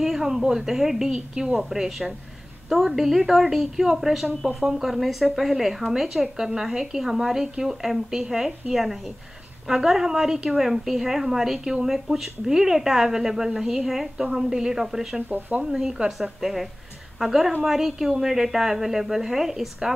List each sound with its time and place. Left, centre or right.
0.0 s a woman's voice: centre
15.2 s speech: right
15.6 s a woman's voice: centre